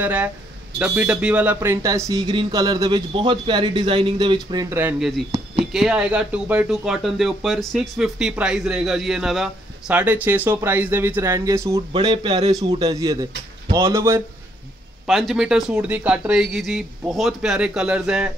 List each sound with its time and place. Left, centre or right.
0.0 s speech: centre
15.0 s speech: centre